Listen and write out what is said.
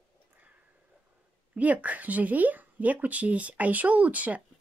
Век живи, век учись. А еще лучше.